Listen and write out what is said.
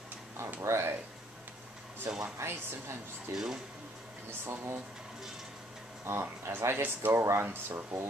Alright. So what I sometimes do in this level, as I just go around in circles.